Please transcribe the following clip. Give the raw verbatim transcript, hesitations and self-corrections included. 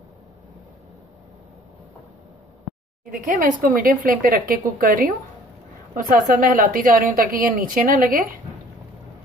देखिए मैं इसको मीडियम फ्लेम पे रख के कुक कर रही हूँ और साथ साथ मैं हिलाती जा रही हूँ ताकि ये नीचे ना लगे।